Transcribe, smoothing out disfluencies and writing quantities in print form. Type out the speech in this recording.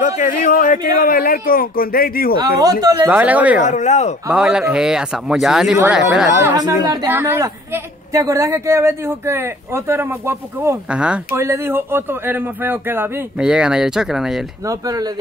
Lo que dijo es que iba a bailar con Dave, dijo. A Otto le ¿Va a bailar conmigo? A un lado. Va a bailar. Asamos ya, ni por ahí, espérate. Déjame hablar, déjame hablar. ¿Te acordás que aquella vez dijo que Otto era más guapo que vos? Ajá. Hoy le dijo, Otto, eres más feo que David. Me llega Nayeli, choque la Nayeli. No, pero le